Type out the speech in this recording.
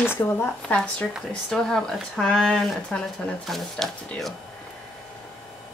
These go a lot faster because I still have a ton, a ton, a ton, a ton of stuff to do.